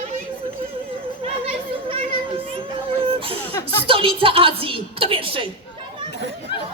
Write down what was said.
Stolica Azji! Kto pierwszy?